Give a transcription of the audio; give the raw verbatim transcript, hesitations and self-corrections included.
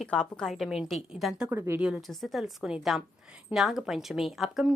కాపు కాయటం ఏంటి, ఇదంతా కూడా వీడియోలో చూసి తెలుసుకునేద్దాం. నాగపంచమి అప్కమింగ్.